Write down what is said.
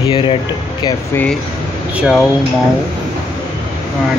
Here at Cafe Chow Mau. And